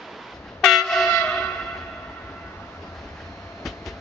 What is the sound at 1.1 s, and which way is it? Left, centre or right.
Train, left.